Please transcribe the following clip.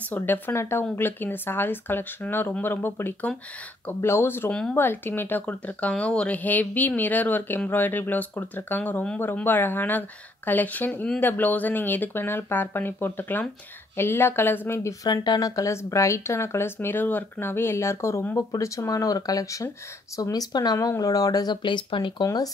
So டெஃபினட்டாக உங்களுக்கு இந்த சாரீஸ் கலெக்ஷன்லாம் ரொம்ப ரொம்ப பிடிக்கும். ப்ளவுஸ் ரொம்ப அல்டிமேட்டாக கொடுத்துருக்காங்க. ஒரு heavy mirror work embroidery blouse கொடுத்துருக்காங்க. ரொம்ப ரொம்ப அழகான கலெக்ஷன். இந்த ப்ளவுஸை நீங்கள் எதுக்கு வேணாலும் பேர் பண்ணி போட்டுக்கலாம். எல்லா கலர்ஸுமே டிஃப்ரெண்ட்டான கலர்ஸ், பிரைட்டான கலர்ஸ். மிரர் ஒர்க்னாவே எல்லாருக்கும் ரொம்ப பிடிச்சமான ஒரு collection. So miss பண்ணாமல் உங்களோட ஆர்டர்ஸை ப்ளேஸ் பண்ணிக்கோங்க.